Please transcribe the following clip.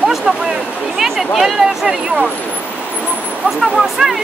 Чтобы иметь отдельное жилье. Ну, чтобы вы сами.